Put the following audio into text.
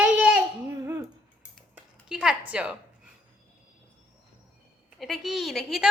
কি খাচ্ছ? এটা কি দেখি তো।